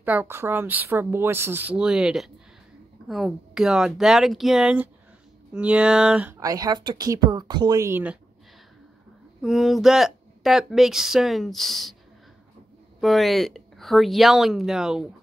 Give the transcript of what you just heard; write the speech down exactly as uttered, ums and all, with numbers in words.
About crumbs from Melissa's lid. Oh god, that again? Yeah, I have to keep her clean. Well, that, that makes sense. But her yelling, though.